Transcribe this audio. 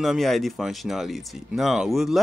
ID functionality. Now, we would